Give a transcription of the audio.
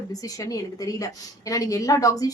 Decision எனக்கு தெரியல. ஏன்னா நீங்க எல்லா டாக்ஸையும்